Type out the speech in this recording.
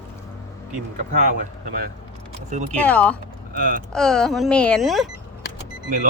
กินกับข้าวไงทำไมซื้อมากิน ใช่เหรอ เออ เออ มันเหม็น เหม็นร